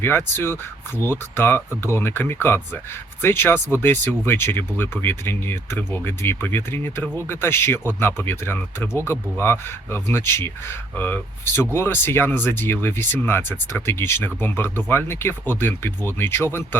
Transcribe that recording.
Авіацію, флот та дрони камікадзе. В цей час в Одесі увечері були повітряні тривоги, дві повітряні тривоги, та ще одна повітряна тривога була вночі. Всього росіяни задіяли 18 стратегічних бомбардувальників, один підводний човен та